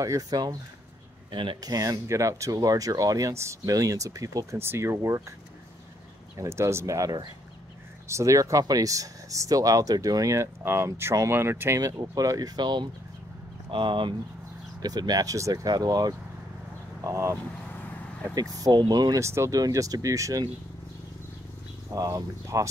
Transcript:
Your film, and it can get out to a larger audience. Millions of people can see your work, and it does matter. So there are companies still out there doing it. Troma Entertainment will put out your film if it matches their catalog. I think Full Moon is still doing distribution.